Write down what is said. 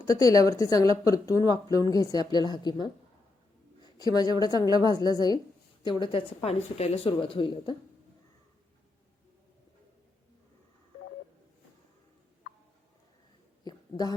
तर तेलावरती चांगला परतून वाफलवून घ्यायचा आहे आपल्याला हा खिमा. खिमा जेवढा चांगला भाजला जाईल तेवढं त्याचं पाणी सुटायला सुरुवात होईल. आता एक 10